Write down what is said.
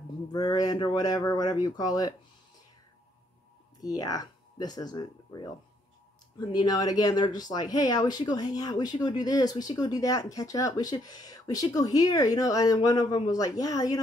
rear end or whatever you call it. Yeah, this isn't real. And, you know, and again, they're just like, hey, yeah, we should go hang out. We should go do this. We should go do that and catch up. We should go here, you know. And then one of them was like, yeah, you know,